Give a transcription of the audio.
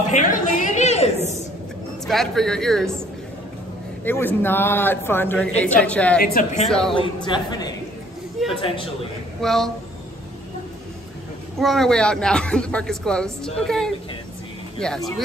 Apparently it is. It's bad for your ears. It was not fun during HHN. It's apparently deafening, potentially. Well, we're on our way out now. The park is closed. Okay. Yes.